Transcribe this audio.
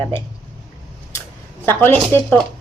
Gabi. Sa kulit nito.